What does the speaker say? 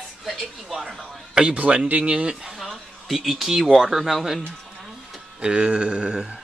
The icky watermelon. Are you blending it? Uh-huh. The icky watermelon? Uh-huh.